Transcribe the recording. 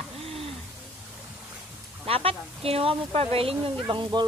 Dapat kinuha mo pa, Berlin, yung ibang ball.